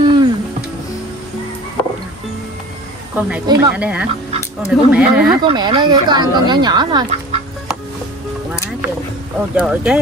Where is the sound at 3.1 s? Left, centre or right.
Centre.